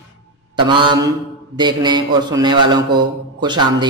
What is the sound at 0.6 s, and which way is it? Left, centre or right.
A man's voice, centre.